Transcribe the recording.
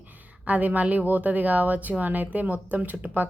అది మళ్ళీ పోతుంది కావచ్చు అని అయితే మొత్తం చుట్టుపక్కల.